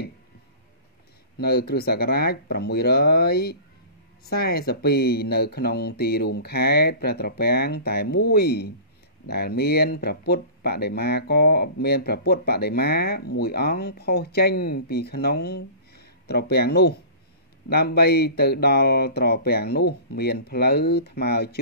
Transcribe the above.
នៅគ្រិស្តសករាជ642 នៅក្នុងទីរួមខេត្តព្រះត្រពាំងតែមួយ ដែលមានព្រះពុទ្ធបដិមាក៏មានព្រះពុទ្ធបដិមាមួយអង្គផុសចេញពីក្នុងត្រពាំងនោះ។ ដើម្បីទៅដល់ត្រពាំងនោះមានផ្លូវថ្មើរ។